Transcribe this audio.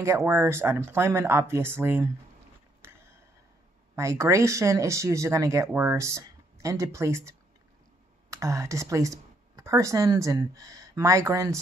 Get worse, unemployment, obviously. Migration issues are going to get worse, and displaced persons and migrants.